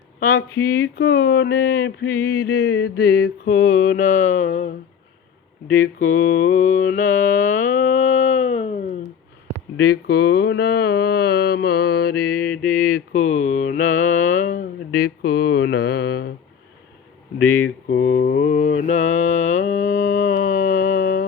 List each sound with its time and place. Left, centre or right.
0.2 s speech: left
0.6 s mantra: left
5.7 s mantra: left
7.9 s a sound: left
9.7 s a sound: left
13.6 s mantra: left
17.3 s mantra: left